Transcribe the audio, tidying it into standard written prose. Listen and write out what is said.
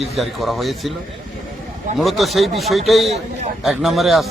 জারি করা হয়েছিল। মূলত সেই বিষয়টাই এক নম্বরে।